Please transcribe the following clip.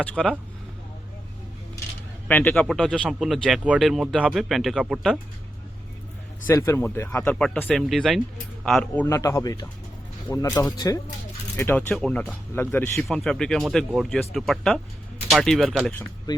কাজ করা। প্যান্টের কাপড়টা হচ্ছে সম্পূর্ণ জ্যাকওয়ার্ডের মধ্যে হবে। প্যান্টের কাপড়টা সেলফের মধ্যে, হাতার পাটটা সেম ডিজাইন। আর ওড়নাটা হবে এটা, ওড়নাটা হচ্ছে, এটা হচ্ছে ওড়নাটা লাক্সারি শিফন ফ্যাব্রিকের মধ্যে, gorgeous dupatta, party wear collection.